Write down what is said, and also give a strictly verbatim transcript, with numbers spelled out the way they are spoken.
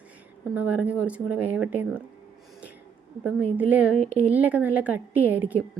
അമ്മ പറഞ്ഞ് കുറച്ചും കൂടെ വേവട്ടെ എന്ന് പറഞ്ഞു. അപ്പം ഇതിൽ എല്ലൊക്കെ നല്ല കട്ടിയായിരിക്കും.